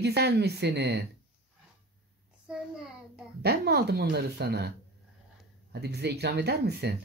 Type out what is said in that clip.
Güzelmiş senin. Sen nerede? Ben mi aldım onları sana? Hadi bize ikram eder misin?